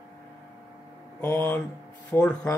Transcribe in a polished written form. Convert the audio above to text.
on 400.